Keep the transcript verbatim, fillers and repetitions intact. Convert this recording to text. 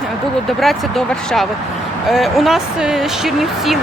Було добратися до Варшави. Е, У нас е, з Чернівців.